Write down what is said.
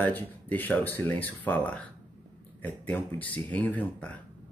Deixar o silêncio falar. É tempo de se reinventar.